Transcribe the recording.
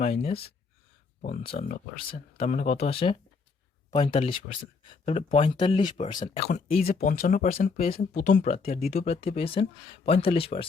Minus 55%, তার মানে কত আসে? 45%। তারপরে 45%। এখন এই যে 55% পেয়েছেন প্রথম প্রার্থী আর দ্বিতীয় প্রার্থী পেয়েছেন 45%।